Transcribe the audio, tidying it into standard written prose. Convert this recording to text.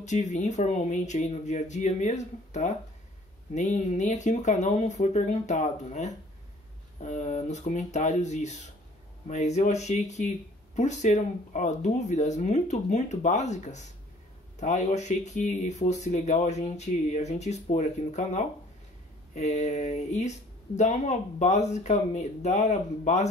Tive informalmente aí no dia a dia mesmo, tá? Nem aqui no canal não foi perguntado, né? Nos comentários isso. Mas eu achei que, por ser dúvidas muito, muito básicas, tá? Eu achei que fosse legal a gente expor aqui no canal e dar a base.